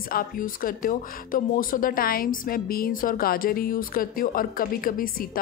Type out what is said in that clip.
आप यूज़ करते हो। तो most of the times मैं बीन्स और गाजर ही यूज़ करती हूँ और कभी कभी।